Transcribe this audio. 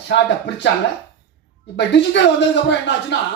ஷார்ட்டை பிரித்தாங்க. இப்போ டிஜிட்டல் வந்ததுக்கப்புறம் என்ன ஆச்சுன்னா,